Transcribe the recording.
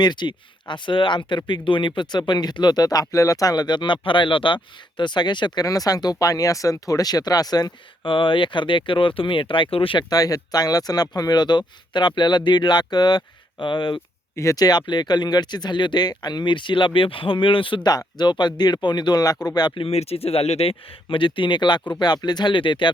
मिरची असं आंतरपीक दोन्हीचं पण घेतलं होतं, तर आपल्याला चांगला त्यात नफा राहिला होता. तर सगळ्या शेतकऱ्यांना सांगतो, पाणी असन, थोडं क्षेत्र असन, एखाद्या एकरवर तुम्ही ट्राय करू शकता, ह्यात चांगलाच नफा मिळतो. तर आपल्याला 1.5 लाख ह्याचे आपले कलिंगडचे झाले होते आणि मिरचीला बेभाव मिळूनसुद्धा जवळपास 1.5-1.75 लाख रुपये आपले मिरचीचे झाले होते, म्हणजे 3-1 लाख रुपये आपले झाले होते. त्यात.